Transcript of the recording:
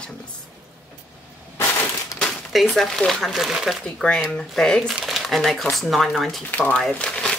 These are 450 gram bags and they cost $9.95.